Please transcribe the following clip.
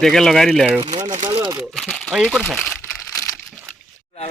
তেকে লগাই দিলে আৰু। মই নাপালো আকৌ। এই ক'ত আছে?